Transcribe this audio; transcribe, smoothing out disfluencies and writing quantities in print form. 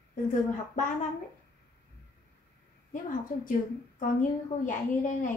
Thường thường là học 3 năm đấy, nếu mà học trong trường. Còn như cô dạy như đây này.